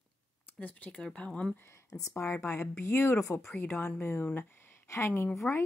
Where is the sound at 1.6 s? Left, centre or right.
Left.